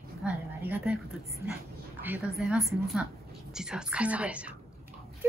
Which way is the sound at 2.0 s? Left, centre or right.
Centre.